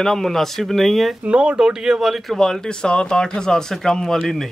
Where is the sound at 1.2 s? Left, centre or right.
Right.